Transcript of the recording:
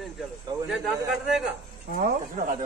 चलो। ये दांत काट देगा? हाँ।